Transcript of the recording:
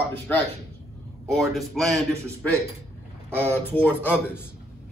Distractions or displaying disrespect towards others.